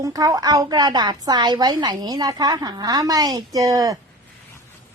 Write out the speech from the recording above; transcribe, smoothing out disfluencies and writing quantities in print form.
เขาเอากระดาษทรายไว้ไหนนะคะ หาไม่เจอ